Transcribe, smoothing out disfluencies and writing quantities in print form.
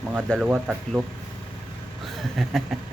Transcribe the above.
Mga dalawa, tatlo.